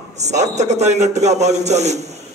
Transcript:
సార్థకత అయినట్టుగా భావించాలి.